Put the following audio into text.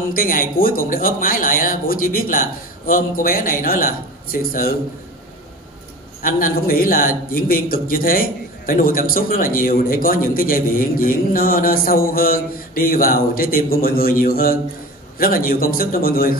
Cái ngày cuối cùng để ốp máy lại á, Vũ chỉ biết là ôm cô bé này nói là thực sự anh không nghĩ là diễn viên cực như thế, phải nuôi cảm xúc rất là nhiều để có những cái vai diễn nó sâu hơn, đi vào trái tim của mọi người nhiều hơn. Rất là nhiều công sức đó mọi người.